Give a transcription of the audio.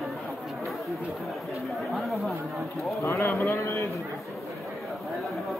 Hanımefendi. Hala.